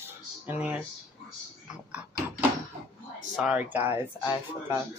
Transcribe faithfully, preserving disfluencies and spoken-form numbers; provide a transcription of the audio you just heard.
In there. Ow, ow, ow. Sorry guys, I forgot.